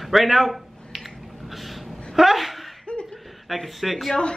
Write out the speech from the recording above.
Right now, like a 6. Yo.